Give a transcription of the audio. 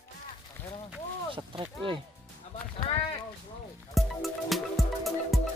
Strike euy.